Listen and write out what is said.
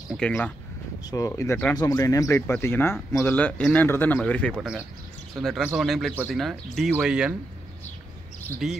ஓகேங்களா? ஸோ இந்த டிரான்ஸ்ஃபார்மருடைய name plate பார்த்தீங்கன்னா முதல்ல என்னன்றதை நம்ம வெரிஃபை பண்ணுங்கள். ஸோ இந்த transformer name plate பார்த்தீங்கன்னா DYN D.